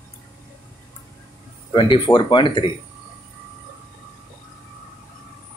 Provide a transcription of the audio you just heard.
24.3।